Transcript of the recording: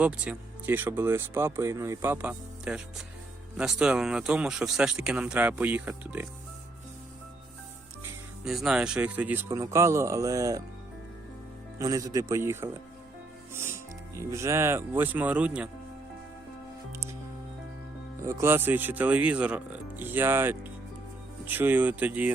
Хлопці, ті, що були з папою, ну і папа теж, настояли на тому, що все ж таки нам треба поїхати туди. Не знаю, що їх тоді спонукало, але вони туди поїхали. І вже 8 грудня, клацаючи телевізор, я чую тоді.